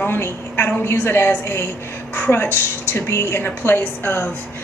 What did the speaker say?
I don't use it as a crutch to be in a place of